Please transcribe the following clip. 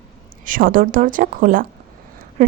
সদর দরজা খোলা।